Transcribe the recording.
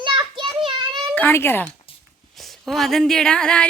കാണിക്കറാ. ഓ, അതെന്തിയടാ? അതാര്?